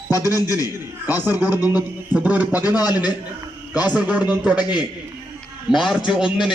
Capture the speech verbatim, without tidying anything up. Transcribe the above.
പതിനഞ്ചിന് കാസർഗോഡ് നിന്ന്, ഫെബ്രുവരി പതിനാലിന് കാസർഗോഡ് നിന്ന് തുടങ്ങി മാർച്ച് ഒന്നിന്.